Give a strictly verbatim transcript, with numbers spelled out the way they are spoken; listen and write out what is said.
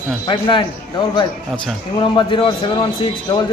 Five nine double five. আচ্ছা। Imo number zero one seven one six double.